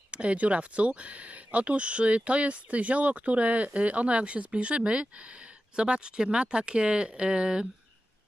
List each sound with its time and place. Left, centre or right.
0.1 s speech: centre